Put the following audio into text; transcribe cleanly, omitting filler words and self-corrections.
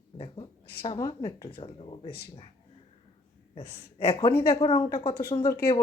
দেখো সামান্য একটু জল দেবো, বেশি না। ব্যাস, এখনই দেখো রঙটা কত সুন্দর, কে।